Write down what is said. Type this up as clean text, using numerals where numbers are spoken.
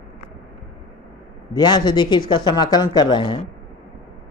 ध्यान से देखिए, इसका समाकलन कर रहे हैं।